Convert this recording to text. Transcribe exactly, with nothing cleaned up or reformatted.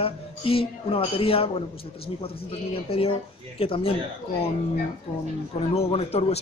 Y una batería, bueno, pues de tres mil cuatrocientos miliamperios hora que también con, con, con el nuevo conector U S.